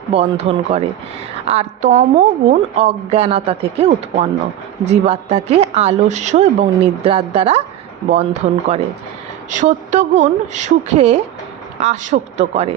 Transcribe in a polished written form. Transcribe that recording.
বন্ধন করে। আর তমগুণ অজ্ঞানতা থেকে উৎপন্ন, জীবাত্মাকে আলস্য এবং নিদ্রার দ্বারা বন্ধন করে। সত্যগুণ সুখে আসক্ত করে।